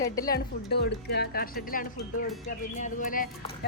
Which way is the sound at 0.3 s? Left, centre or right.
Left.